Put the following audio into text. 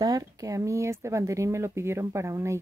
Que a mí este banderín me lo pidieron para una